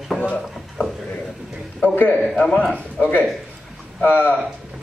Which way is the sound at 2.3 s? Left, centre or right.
Left.